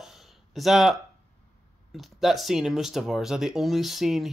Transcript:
Is that scene in Mustafar, is that the only scene